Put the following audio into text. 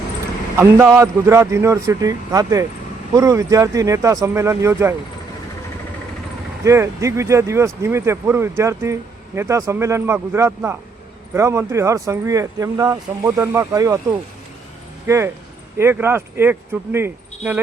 Ahmedabad Gujarat university ખાતે પૂર્વ વિદ્યાર્થી નેતા સંમેલન યોજાયું, જે દિગ્વિજય દિવસ નિમિત્તે પૂર્વ વિદ્યાર્થી નેતા સંમેલનમાં ગુજરાતના ગૃહમંત્રી હર્ષ સંઘવીએ તેમના સંબોધનમાં કહ્યું હતું કે એક રાષ્ટ્ર એક ચૂંટણીને લઈ.